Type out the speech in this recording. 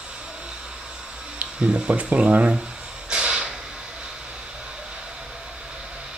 Já pode pular, né?